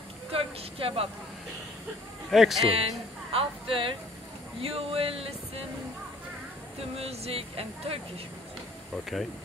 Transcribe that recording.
Turkish kebab. Excellent. And after you will listen to music and Turkish music. Okay.